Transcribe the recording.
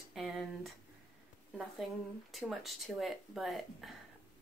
And nothing too much to it, but